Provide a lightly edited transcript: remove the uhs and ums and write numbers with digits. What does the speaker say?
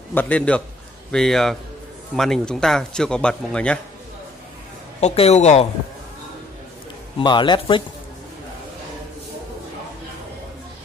Bật lên được vì màn hình của chúng ta chưa có bật mọi người nhé. Ok Google, mở Netflix.